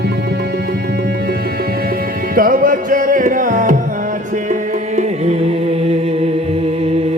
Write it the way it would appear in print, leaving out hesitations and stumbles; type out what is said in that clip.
तव चरणाचे.